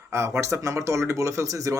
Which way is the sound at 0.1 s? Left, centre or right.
Right.